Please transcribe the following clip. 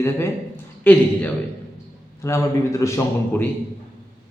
যাবে, এদিকে যাবে। তাহলে আমরা বিবিধ রশ্মি অঙ্কন করি।